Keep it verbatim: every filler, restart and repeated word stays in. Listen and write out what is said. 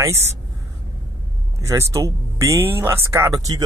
Mas já estou bem lascado aqui, galera.